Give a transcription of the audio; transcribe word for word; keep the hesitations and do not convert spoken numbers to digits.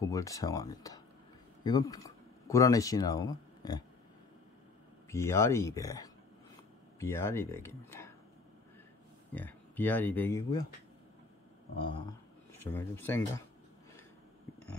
구 볼트 사용합니다. 이건 구란의 C 나오면, 예. 비알 이백, 비알 이백입니다. 예, 비알 이백이고요. 어, 조명 좀 센가?